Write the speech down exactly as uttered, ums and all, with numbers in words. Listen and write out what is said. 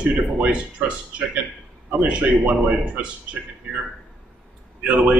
Two different ways to truss the chicken. I'm gonna show you one way to truss the chicken here. The other way